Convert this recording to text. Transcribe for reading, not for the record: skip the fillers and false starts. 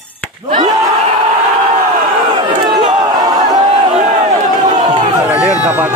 ډېر.